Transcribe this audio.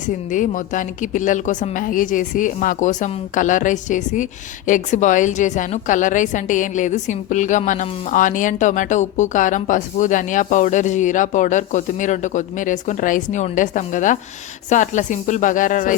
మొత్తానికి పిల్లల కోసం మ్యాగీ చేసి, మా కోసం కలర్ రైస్ చేసి ఎగ్స్ బాయిల్ చేశాను. కలర్ రైస్ అంటే ఏం లేదు, సింపుల్గా మనం ఆనియన్, టొమాటో, ఉప్పు, కారం, పసుపు, ధనియా పౌడర్, జీరా పౌడర్, కొత్తిమీర ఉంటే కొత్తిమీర వేసుకుని రైస్ని వండేస్తాం కదా. సో అట్లా సింపుల్ బగారా రైస్.